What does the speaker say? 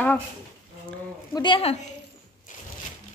আহক গুটি, আহা।